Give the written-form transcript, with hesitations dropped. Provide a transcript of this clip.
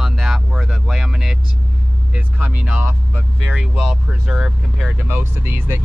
On that where the laminate is coming off, but very well preserved compared to most of these that